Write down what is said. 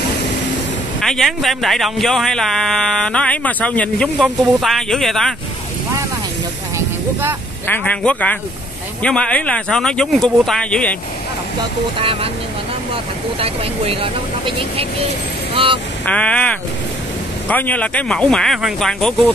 Ai dán tem đại đồng vô hay là nó ấy mà sao nhìn giống con Kubota dữ vậy ta? Quá, nó hàng Nhật, hàng Hàn Quốc á. Hàng Hàn Quốc hả? Nhưng mà ý là sao nó giống Kubota dữ vậy? Nó động cơ Kubota mà anh, nhưng mà nó thằng Kubota có bản quyền rồi, nó phải dán khác chứ, đúng không? À, coi như là cái mẫu mã hoàn toàn của Kubota.